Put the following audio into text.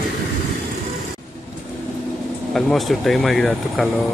Almost time ಆಗಿದೆ 10:15.